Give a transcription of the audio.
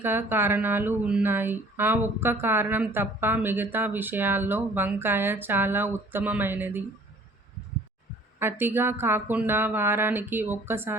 కారణాలు ఉన్నాయి. ఆ ఒక్క కారణం తప్ప మిగతా విషయాల్లో వంకాయ చాలా ఉత్తమమైనది. అతిగా కాకుండా వారానికి ఒక్కసారి.